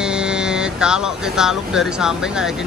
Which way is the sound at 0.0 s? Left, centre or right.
Centre.